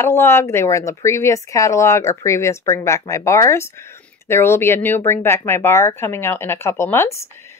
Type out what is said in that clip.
Catalog. They were in the previous catalog or previous Bring Back My Bars. There will be a new Bring Back My Bar coming out in a couple months.